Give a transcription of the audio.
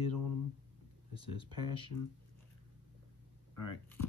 On them. It says passion. All right.